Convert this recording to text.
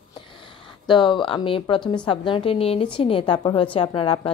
তো আমি প্রথমে সাবুদানাটা নিয়ে নিচ্ছি, নিয়ে তারপর হচ্ছে আপনারা।